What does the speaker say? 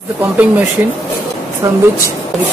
The pumping machine from which we